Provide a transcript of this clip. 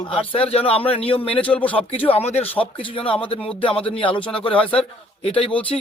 আর sir যেন আমরা নিয়ম মেনে চলবো সবকিছু, আমাদের সবকিছু যেন আমাদের মধ্যে আমাদের নিয়ে আলোচনা করে হয় স্যার, এটাই বলছি।